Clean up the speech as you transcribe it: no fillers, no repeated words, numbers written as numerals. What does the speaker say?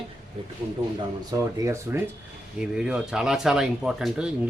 పెట్టుకుంటూ ఉంటాము. So dear students, ఈ వీడియో చాలా చాలా ఇంపార్టెంట్.